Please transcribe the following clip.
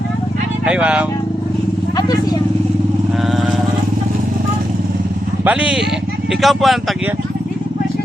Hi, ma'am. Ato siya. Bali, ikaw po ang tagya.